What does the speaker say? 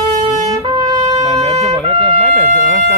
Mai mergem, oleacă? Mai mergem, a? Ca